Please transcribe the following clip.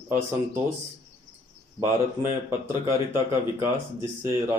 असंतोष, भारत में पत्रकारिता का विकास जिससे।